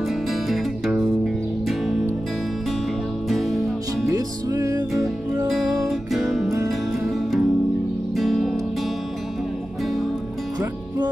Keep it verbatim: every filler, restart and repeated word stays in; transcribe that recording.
She lives with a broken man, cracked.